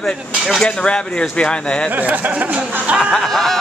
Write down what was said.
They were getting the rabbit ears behind the head there.